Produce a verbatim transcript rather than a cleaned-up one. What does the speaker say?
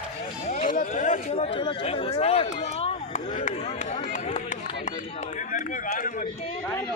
చలో చలో చలో చలో.